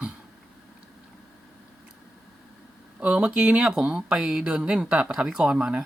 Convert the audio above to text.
เมื่อกี้เนี่ยผมไปเดินเล่นตลาดปัฐวิกรณ์มานะ